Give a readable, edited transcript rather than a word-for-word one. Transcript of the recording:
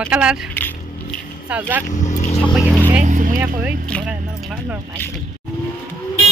Colour chajak sokpaikha hwnkhe chumui yakoi phunuknai norokno, norok nai.